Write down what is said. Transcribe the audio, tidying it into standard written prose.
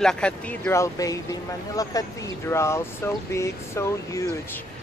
Manila Cathedral, baby. Manila Cathedral. So big, so huge.